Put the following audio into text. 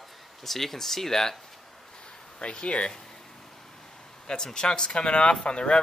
And so you can see that right here. Got some chunks coming off on the rubber.